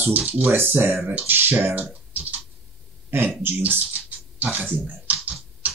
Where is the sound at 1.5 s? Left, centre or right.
Right.